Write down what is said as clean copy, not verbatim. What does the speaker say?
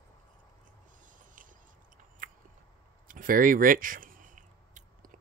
Very rich.